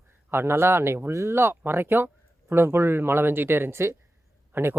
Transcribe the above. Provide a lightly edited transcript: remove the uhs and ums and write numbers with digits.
அதனால அன்றைக்கி ஃபுல்லாக மறைக்கும் full and full மழை பெஞ்சிக்கிட்டே இருந்துச்சு. அன்றைக்கி.